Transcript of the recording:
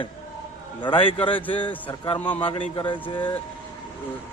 લડાઈ કરે છે, સરકારમાં માગણી કરે છે.